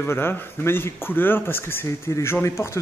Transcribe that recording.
Voilà, de magnifiques couleurs parce que c'était les journées portes.